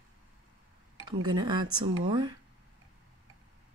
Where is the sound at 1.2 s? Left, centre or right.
Centre.